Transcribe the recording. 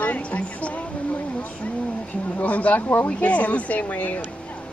Going back where we came. This is the same way.